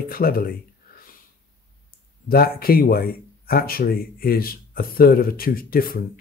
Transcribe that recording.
Cleverly, that keyway actually is a third of a tooth different.